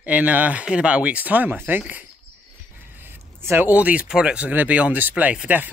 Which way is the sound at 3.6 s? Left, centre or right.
Right.